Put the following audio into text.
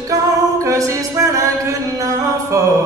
Go, 'cause it's when I couldn't afford.